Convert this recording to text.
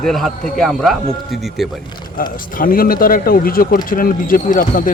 হাত থেকে আমরা মুক্তি দিতে পারি। স্থানীয় নেতারা একটা অভিযোগ করছিলেন বিজেপির আপনাদের।